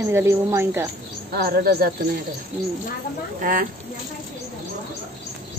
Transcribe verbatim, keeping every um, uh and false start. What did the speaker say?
కదా ఉమా ఇంకా రెండో జతున్నాయట.